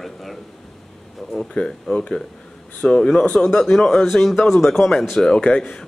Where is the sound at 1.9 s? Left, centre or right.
Left; by 5.0 s centre.